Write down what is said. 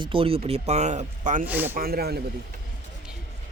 તોડવી પડી પાન, એના પાંદડા અને બધી.